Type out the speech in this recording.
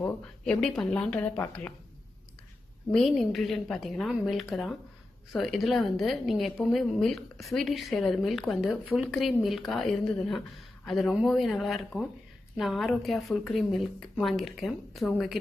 எப்படி பண்ணலான்றதை பார்க்கலாம். Main ingredient பார்த்தீங்கன்னா மில்க் தான். ஸோ இதில் வந்து நீங்கள் எப்போவுமே milk, sweet dish செய்கிற மில்க் வந்து ஃபுல் க்ரீம் மில்காக இருந்ததுன்னா அது ரொம்பவே நல்லாயிருக்கும். நான் ஆரோக்கியா full cream milk வாங்கியிருக்கேன். ஸோ உங்ககிட்ட